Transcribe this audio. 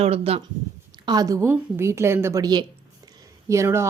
தான், அதுவும் வீட்டில் இருந்தபடியே. என்னோட.